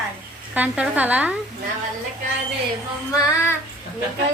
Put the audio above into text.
కంతడకాలా? నా వల్ల కాదే బొమ్మ.